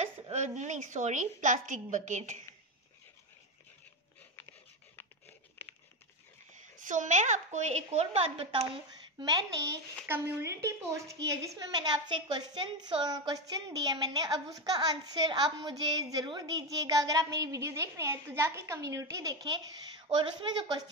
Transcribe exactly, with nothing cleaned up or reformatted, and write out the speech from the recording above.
नहीं sorry plastic bucket. सो मैं आपको एक और बात बताऊं, मैंने कम्युनिटी पोस्ट की है जिसमें मैंने आपसे क्वेश्चन क्वेश्चन दिया मैंने, अब उसका आंसर आप मुझे ज़रूर दीजिएगा। अगर आप मेरी वीडियो देख रहे हैं तो जाके कम्युनिटी देखें और उसमें जो क्वेश्चन।